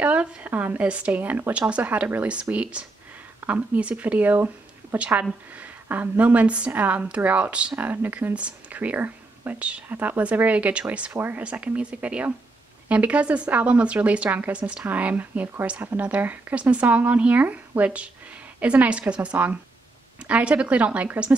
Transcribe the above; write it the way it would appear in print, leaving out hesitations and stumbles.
Of is Stay In, which also had a really sweet music video, which had moments throughout Nichkhun's career, which I thought was a very good choice for a second music video. And because this album was released around Christmas time, we of course have another Christmas song on here, which is a nice Christmas song. I typically don't like Christmas